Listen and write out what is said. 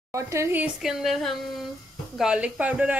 Water ही इसके अंदर हम गार्लिक पाउडर।